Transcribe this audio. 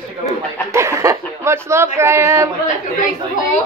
Much love, Graham.